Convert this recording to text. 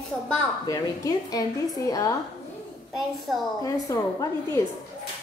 Pencil box. Very good. And this is a pencil. Pencil. What is this?